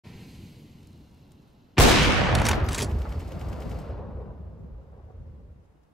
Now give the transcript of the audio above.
(no speech)